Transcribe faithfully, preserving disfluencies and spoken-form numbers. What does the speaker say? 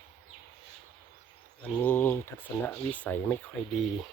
วันนี้ทัศนวิสัยไม่ค่อยดี